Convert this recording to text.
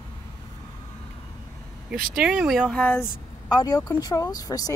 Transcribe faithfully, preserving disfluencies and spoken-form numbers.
Your steering wheel has audio controls for safety.